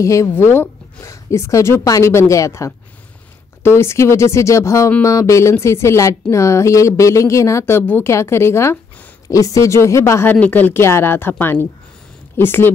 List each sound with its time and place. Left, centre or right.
0.0 s speech: left
0.3 s a woman's voice: left
10.2 s speech: left